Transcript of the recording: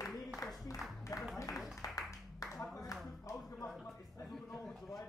Erledigt das Spiel. Ich hab das wirklich, hat mal ganz kurz Pause gemacht, mal Espresso genommen und so weiter.